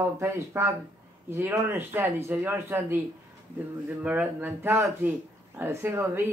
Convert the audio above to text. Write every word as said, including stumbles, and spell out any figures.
Penny's profit. He said, you don't understand. He said, you understand the, the, the mentality, uh, single.